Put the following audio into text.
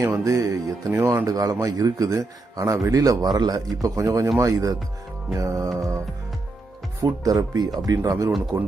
வந்து எத்தனையோ ஆண்டு காலமாக இருக்குது, ஆனால் வெளியில் வரல. இப்போ கொஞ்சம் கொஞ்சமாக இதை ஃபுட் தெரப்பி அப்படின்ற மாதிரி ஒன்று கொண்டு.